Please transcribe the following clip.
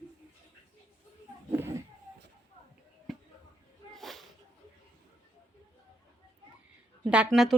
ডাকনা।